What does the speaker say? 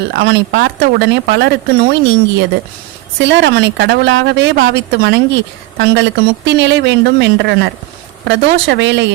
அவனை பார்த்த உடனே பலருக்கு நோய் நீங்கியது. சிலர் அவனை கடவுளாகவே பாவித்து வணங்கி தங்களுக்கு முக்தி நிலை வேண்டும் என்றனர். பிரதோஷ வேளையில்.